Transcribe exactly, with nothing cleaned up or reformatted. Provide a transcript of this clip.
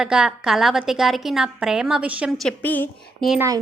కళావతి గారికి నా ప్రేమ విషయం చెప్పి నేను ఆ